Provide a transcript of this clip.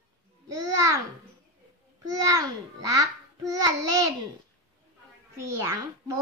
เรื่อง เพื่อนรักเพื่อนเล่น เสียง